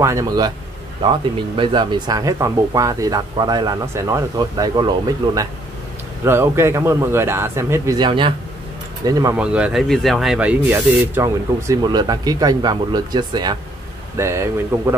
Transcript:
Qua nha mọi người. Đó thì mình bây giờ mình sàng hết toàn bộ qua thì đặt qua đây là nó sẽ nói được thôi. Đây có lỗ mic luôn này. Rồi ok, cảm ơn mọi người đã xem hết video nha. Nếu như mà mọi người thấy video hay và ý nghĩa thì cho Nguyễn Cung xin một lượt đăng ký kênh và một lượt chia sẻ để Nguyễn Cung có.